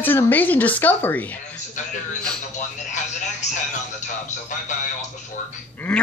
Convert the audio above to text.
It's an amazing discovery. And it's better than the one that has an axe head on the top, so bye-bye, I want the fork.